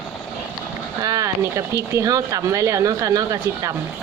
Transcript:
ค่ะ นี่ก็พริกที่เฮาตำไว้แล้วเนาะค่ะเนาะ ก็สิตำ